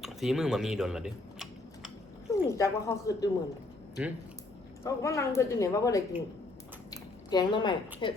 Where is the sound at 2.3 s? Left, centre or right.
Centre.